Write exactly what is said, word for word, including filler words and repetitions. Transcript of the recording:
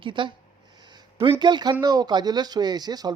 কি তাই? টুইঙ্কেল খান্না ও কাজলের শোয়ে এসে।